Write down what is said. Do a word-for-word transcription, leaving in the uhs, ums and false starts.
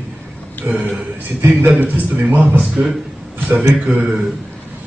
Euh, c'était une date de triste mémoire parce que vous savez que.